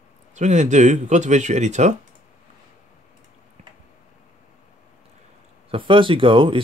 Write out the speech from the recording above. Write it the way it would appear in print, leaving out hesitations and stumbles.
So what we're going to do, we go to Registry Editor. So first we go is